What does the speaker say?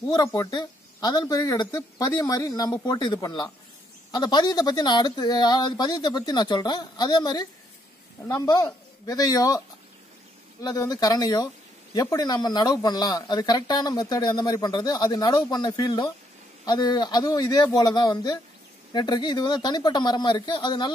ஊற போட்டு அதன் பிறகு எடுத்து பதிய மாதிரி நம்ம போட்டு இது பண்ணலாம். அந்த பதியத்தை பற்றி நான் அடுத்து பதியத்தை பற்றி நான் சொல்கிறேன். அதே மாதிரி நம்ம விதையோ அல்லது வந்து கரணையோ எப்படி நம்ம நடவு பண்ணலாம், அது கரெக்டான மெத்தடு எந்த மாதிரி பண்ணுறது, அது நடவு பண்ண ஃபீல்டும் அதுவும் இதே போல தான் வந்து நெட்டிருக்கு. இது வந்து தனிப்பட்ட மரமாக இருக்குது. அது நல்லா.